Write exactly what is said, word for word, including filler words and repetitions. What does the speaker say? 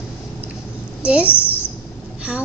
This how.